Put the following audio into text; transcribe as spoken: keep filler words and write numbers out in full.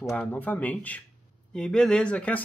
A novamente. E aí, beleza, quer